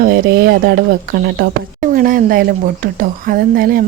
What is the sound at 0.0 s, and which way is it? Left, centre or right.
Speech, right.